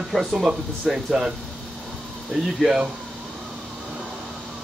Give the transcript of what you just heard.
Press them up at the same time. There you go.